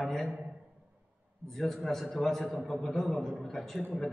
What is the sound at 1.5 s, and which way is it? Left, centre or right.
A man's voice, centre.